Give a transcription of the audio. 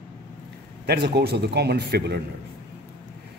That is the course of the common fibular nerve.